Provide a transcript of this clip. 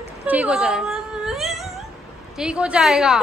ठीक हो जाएगा, ठीक हो जाएगा।